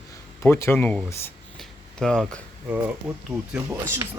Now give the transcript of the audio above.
Потягнулось. Так, отут я бачу.